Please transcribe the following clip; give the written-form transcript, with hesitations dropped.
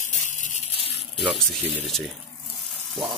He likes the humidity. What